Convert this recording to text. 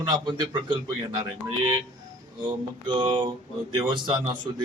आपण ते प्रकल्प घेणार आहे. म्हणजे मग देवस्थान असू दे.